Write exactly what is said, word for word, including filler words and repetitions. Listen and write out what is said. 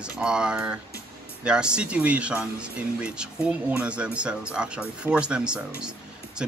Are there are situations in which homeowners themselves actually force themselves to